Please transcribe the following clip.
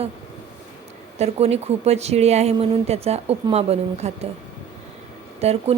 तर कोणी खूपच शिळी आहे म्हणून त्याचा उपमा बनवून खातं, तर कोणी.